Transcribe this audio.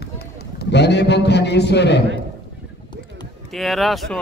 भने बङ्खानी 16। 13-16।